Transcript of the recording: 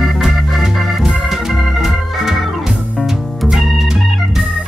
(no speech)